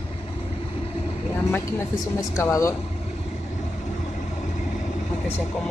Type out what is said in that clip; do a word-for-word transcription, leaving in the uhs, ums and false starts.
La máquina es una excavadora. Para que se acomode.